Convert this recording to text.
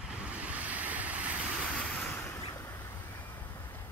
(no speech)